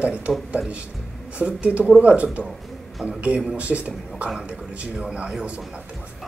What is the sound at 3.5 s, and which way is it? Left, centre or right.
Speech, right.